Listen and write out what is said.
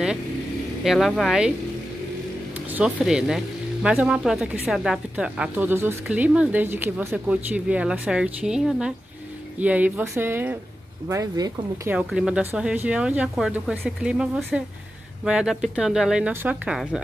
Né? Ela vai sofrer, né? Mas é uma planta que se adapta a todos os climas, desde que você cultive ela certinho, né? E aí você vai ver como que é o clima da sua região e de acordo com esse clima você vai adaptando ela aí na sua casa.